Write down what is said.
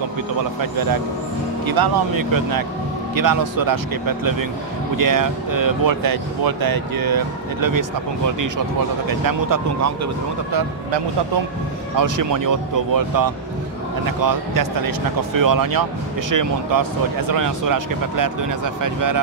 Kompítóval a fegyverek kiválóan működnek, kiváló szórásképet lövünk. Ugye volt egy lövésznapunk, ahol ti is ott voltatok, egy bemutatónk, a hangtömbös bemutatónk, ahol Simonyi Ottó volt ennek a tesztelésnek a fő alanya, és ő mondta azt, hogy ezzel olyan szórásképet lehet lőni ezzel a fegyverrel,